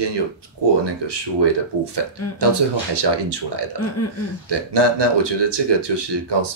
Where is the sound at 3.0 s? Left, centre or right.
Right.